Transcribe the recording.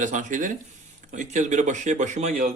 Şeyleri. İlk kez böyle başıma geldi.